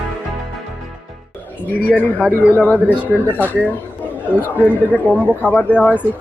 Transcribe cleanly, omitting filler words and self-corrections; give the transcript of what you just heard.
বিরিয়ানির হাঁড়ি যেগুলো আমাদের রেস্টুরেন্টে থাকে, রেস্টুরেন্টে যে কম্বো খাবার দেওয়া হয় সেই।